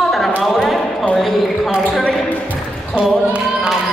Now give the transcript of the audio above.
Aadara Kaure, Colleen Cartery, court.